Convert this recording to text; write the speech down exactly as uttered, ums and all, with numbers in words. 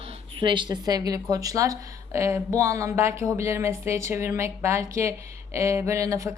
Süreçte sevgili koçlar. E, bu anlam belki hobileri mesleğe çevirmek, belki e, böyle nafaka